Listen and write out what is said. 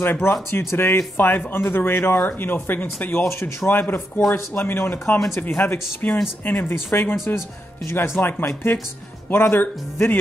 That I brought to you today, 5 under the radar, you know, fragrances that you all should try. But of course, let me know in the comments if you have experienced any of these fragrances. Did you guys like my picks? What other videos?